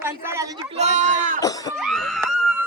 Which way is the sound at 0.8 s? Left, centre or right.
Right.